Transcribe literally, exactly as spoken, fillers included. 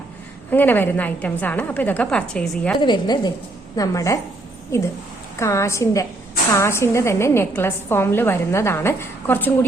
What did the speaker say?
അങ്ങനെ വരുന്ന ഐറ്റംസ് ആണ്. അപ്പോൾ ഇതൊക്കെ പർച്ചേസ് ചെയ്യുക. ഇത് വരുന്നത് നമ്മുടെ ഇത് കാശിന്റെ കാശിന്റെ തന്നെ നെക്ലസ് ഫോമിൽ വരുന്നതാണ്. കുറച്ചും കൂടി.